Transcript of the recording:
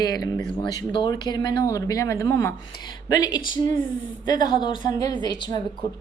Diyelim biz buna. Şimdi doğru kelime ne olur bilemedim ama böyle içinizde, daha doğrusu hani deriz ya, içime bir kurt.